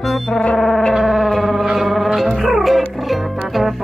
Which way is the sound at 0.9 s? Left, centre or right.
Centre.